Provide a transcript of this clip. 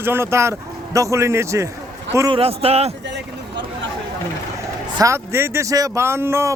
জনতার দখলে নিয়েছে পুরো রাস্তা। সাত যেই দেশে 52।